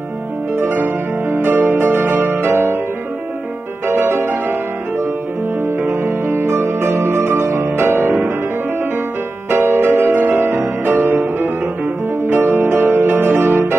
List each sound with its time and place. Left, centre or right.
0.6 s music: right
3.8 s music: right
6.0 s music: right
9.5 s music: right